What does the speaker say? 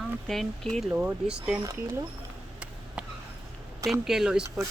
10 kilo, this 10 kilo. 10 kilo is for